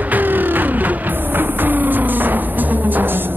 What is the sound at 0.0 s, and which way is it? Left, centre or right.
Music, right.